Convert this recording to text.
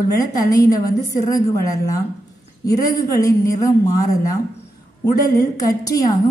ஒருவேளை தலையில வந்து சிறகு வளரலாம், இறகுகளின் நிறம் மாறலாம், உடலில் கற்றியாக.